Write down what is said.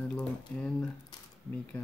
Medlo in Mika.